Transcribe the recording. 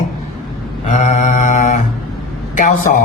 92